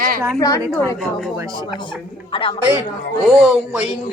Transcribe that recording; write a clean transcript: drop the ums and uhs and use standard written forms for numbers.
প্রাণ ভরে খাও বঙ্গবাসী। ওম।